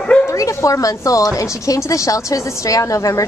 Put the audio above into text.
3 to 4 months old, and she came to the shelter as a stray on November